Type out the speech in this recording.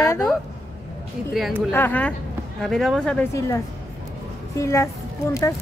Y triangular. Ajá. A ver, vamos a ver si las puntas.